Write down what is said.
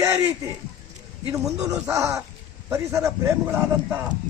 ಇದೇ ರೀತಿ ಇನ್ನು ಮುಂದೂ ಸಹ ಪರಿಸರ ಪ್ರೇಮಿಗಳಾದಂಥ.